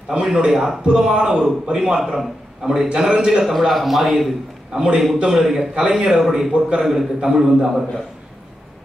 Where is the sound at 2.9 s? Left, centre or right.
Right.